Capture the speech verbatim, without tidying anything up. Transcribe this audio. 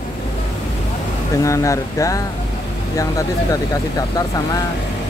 Dengan harga yang tadi sudah dikasih daftar sama.